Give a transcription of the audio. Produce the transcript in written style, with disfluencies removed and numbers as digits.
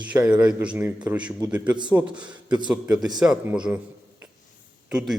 Райдужний, коротше, буде 500, 550, може туди.